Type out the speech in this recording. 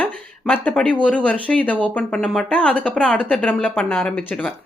மற்றபடி ஒரு வருஷம் இதை ஓப்பன் பண்ண மாட்டேன். அதுக்கப்புறம் அடுத்த ட்ரம்மில் பண்ண ஆரம்பிச்சிடுவேன்.